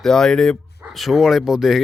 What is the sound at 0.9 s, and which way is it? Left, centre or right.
Speech, centre.